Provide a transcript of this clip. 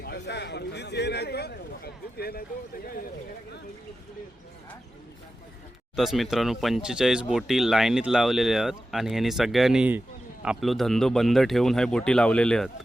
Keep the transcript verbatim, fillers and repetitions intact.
तस मित्रांनो, पंचेचाळीस बोटी लाईनीत लावलेल्या आहेत आणि ह्यांनी सगळ्यांनी आपलो धंदो बंद ठेवून ह्या बोटी लावलेले आहेत.